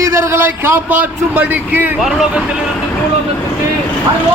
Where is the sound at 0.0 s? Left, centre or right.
Right.